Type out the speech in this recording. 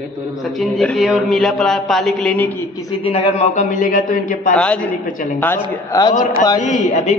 सचिन जी की और मिला पाली क्लिनिक की, किसी दिन अगर मौका मिलेगा तो इनके पाली क्लिनिक पे चलेंगे। आज और अभी।